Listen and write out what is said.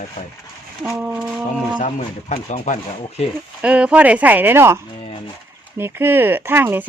ไป โอ้ สองมือสามมือได้พันสองพันก็โอเค เออพ่อได้ใส่ได้เนาะ แม่น นี่คือทางนี่